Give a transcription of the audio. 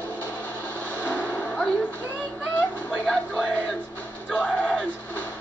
Are you seeing this? We got twins! Twins!